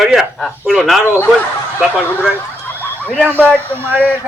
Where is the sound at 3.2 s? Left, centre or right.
Right.